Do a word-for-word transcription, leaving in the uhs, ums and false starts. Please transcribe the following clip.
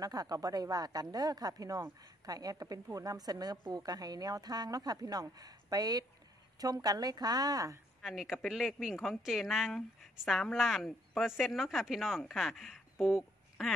เนาะค่ะก็บ่ได้ว่ากันเด้อค่ะพี่น้องค่ะแอดก็เป็นผู้นำเสนอปูก็ให้แนวทางเนาะค่ะพี่น้องไป ชมกันเลยค่ะ อันนี้ก็เป็นเลขวิ่งของเจนางสามล้านเปอร์เซ็นต์เนาะค่ะพี่น้องค่ะ ปู